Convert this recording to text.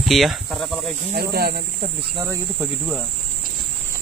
Ya. Karena kalau kayak gini udah nanti kita beli senar gitu bagi dua.